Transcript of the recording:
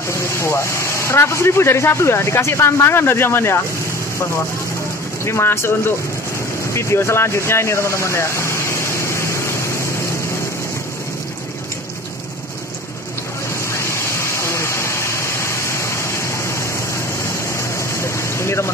100.000 jadi satu ya, dikasih tantangan dari zaman ya. Wah, wah. Ini masuk untuk video selanjutnya ini teman-teman ya. Ini teman.